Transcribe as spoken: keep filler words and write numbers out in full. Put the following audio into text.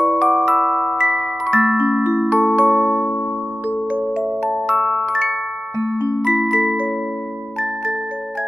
(no speech)